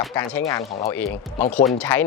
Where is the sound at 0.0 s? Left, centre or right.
Centre.